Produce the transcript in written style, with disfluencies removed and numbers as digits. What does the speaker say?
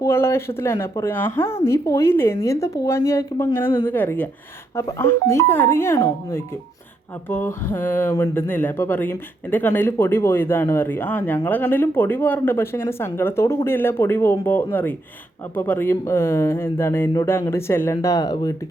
പോകാനുള്ള വേഷത്തിലാണ്. അപ്പോൾ പറയും, ആഹാ നീ പോയില്ലേ, നീ എന്താ പോവാഞ്ഞ് ചോദിക്കുമ്പോൾ അങ്ങനെ നിന്ന് കരയുക. അപ്പോൾ ആ നീ കരയാണോ എന്ന് ചോദിക്കും. അപ്പോൾ മിണ്ടുന്നില്ല. അപ്പോൾ പറയും, എന്റെ കണ്ണിൽ പൊടി പോയതാണ് പറയും. ആ ഞങ്ങളെ കണ്ണിലും പൊടി പോകാറുണ്ട്, പക്ഷേ ഇങ്ങനെ സങ്കടത്തോടു കൂടിയല്ല പൊടി പോകുമ്പോൾ എന്ന് പറയും. അപ്പോൾ പറയും, എന്താണ് എന്നോട് അങ്ങോട്ട് ചെല്ലണ്ട വീട്ടിലേക്ക്.